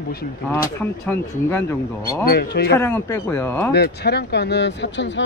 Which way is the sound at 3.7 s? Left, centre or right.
Left.